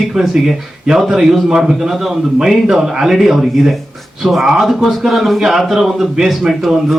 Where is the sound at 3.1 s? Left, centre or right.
Centre.